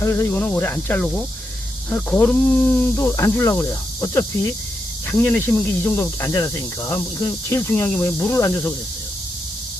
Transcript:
그래서 이거는 올해 안 자르고 거름도 안 주려고 그래요. 어차피 작년에 심은 게 이 정도밖에 안 자랐으니까. 제일 중요한 게 뭐예요? 물을 안 줘서 그랬어요.